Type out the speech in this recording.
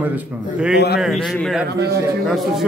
Witherspoon. Amen, amen. That's what's